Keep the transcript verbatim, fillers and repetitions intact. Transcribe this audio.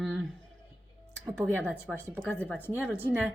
Opowiadać właśnie, pokazywać, nie? Rodzinę.